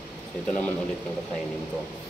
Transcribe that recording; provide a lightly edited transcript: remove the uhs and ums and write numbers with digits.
So ito naman ulit yung kakainin ko.